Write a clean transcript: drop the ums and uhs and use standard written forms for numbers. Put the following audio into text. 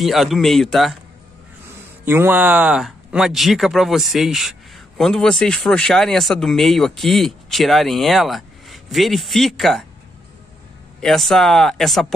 A do meio, tá? E uma dica pra vocês. Quando vocês frouxarem essa do meio aqui, tirarem ela, verifica essa.